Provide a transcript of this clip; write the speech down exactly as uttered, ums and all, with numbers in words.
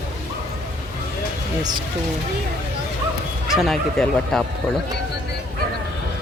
ಎಷ್ಟು ಚೆನ್ನಾಗಿದೆ ಅಲ್ವಾ ಟಾಪ್ಗಳು.